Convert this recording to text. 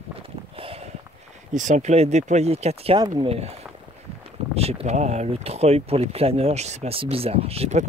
Ils sont déployés 4 câbles, mais je sais pas, le treuil pour les planeurs, je sais pas, c'est bizarre. J'ai pas